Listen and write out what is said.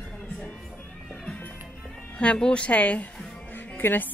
Ha, bu şey güneş.